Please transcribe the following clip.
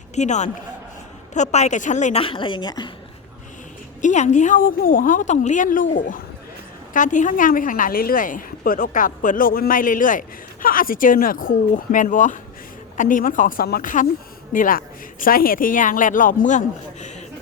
ที่นอน เธอไปกับฉันเลยนะ อะไรอย่างเงี้ย อีหยังที่เฮาบ่ฮู้เฮาก็ต้องเรียนรู้ การที่เฮาย่างไปข้างหน้าเรื่อยๆ เปิดโอกาสเปิดโลกใหม่ๆเรื่อยๆเฮาอาจสิเจอเนื้อคู่แม่นบ่ อันนี้มันของสำคัญนี่ล่ะ สาเหตุที่ย่างแล่นรอบเมือง